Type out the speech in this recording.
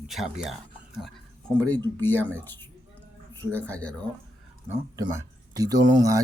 ချပြဟုတ်လားခွန်ပရိတ်သူပေးရမယ်ဆိုတဲ့ခါကျတော့နော်ဒီမှာဒီသုံးလုံး5